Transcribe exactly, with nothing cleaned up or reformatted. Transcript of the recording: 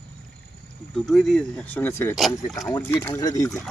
দুটোই দিয়েছে একসঙ্গে ছেড়ে, ঠ্যাং ছেড়ে কামড় দিয়ে ঠ্যাং ছেড়ে দিয়েছে।